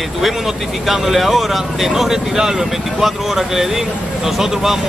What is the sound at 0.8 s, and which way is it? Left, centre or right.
Speech, centre.